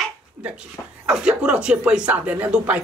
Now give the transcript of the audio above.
देखी अब केकरो छै पैसा देने दू पाई।